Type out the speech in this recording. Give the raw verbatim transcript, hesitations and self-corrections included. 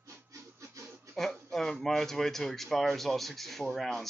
Uh, I might have to wait till it expires all sixty-four rounds.